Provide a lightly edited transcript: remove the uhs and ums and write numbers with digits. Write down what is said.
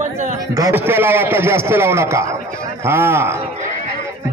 कुस्त्या लावा आता, जास्त लावू नका. हा.